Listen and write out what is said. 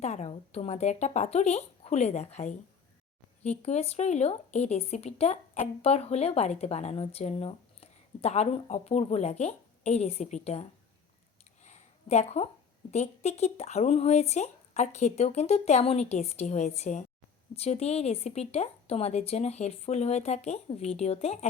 দাঁড়াও, তোমাদের একটা পাতুরি খুলে দেখাই। রিকোয়েস্ট রইল এই রেসিপিটা একবার হলেও বাড়িতে বানানোর জন্য। দারুণ অপূর্ব লাগে এই রেসিপিটা। দেখো, দেখতে কি দারুণ হয়েছে আর খেতেও কিন্তু তেমনই টেস্টি হয়েছে। যদি এই রেসিপিটা তোমাদের জন্য হেল্পফুল হয়ে থাকে, ভিডিওতে।